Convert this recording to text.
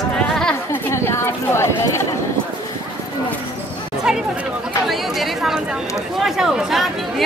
यो धेरै सामान छ।